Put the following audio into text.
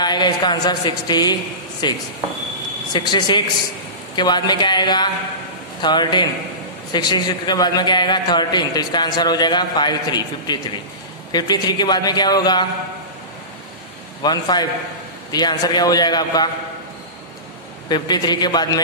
आएगा इसका आंसर 66। 66 के बाद में क्या आएगा 13। 66 के बाद में क्या आएगा 13, तो इसका आंसर हो जाएगा 53, 53। 53 के बाद में क्या होगा 15, तो ये आंसर क्या हो जाएगा आपका 53 के बाद में।